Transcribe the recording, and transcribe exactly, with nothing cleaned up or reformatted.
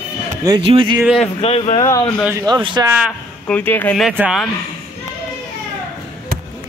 Weet je moet hier weer even kruipen, want als ik opsta, kom ik tegen het net aan.